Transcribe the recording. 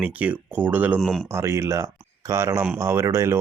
എനിക്ക് കൂടുതലൊന്നും അറിയില്ല. കാരണം അവരുടെ.